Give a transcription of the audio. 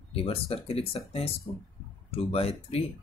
Reverse करके लिख सकते हैं इसको 2/3।